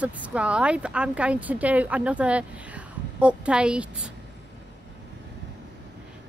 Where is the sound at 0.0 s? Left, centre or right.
Centre.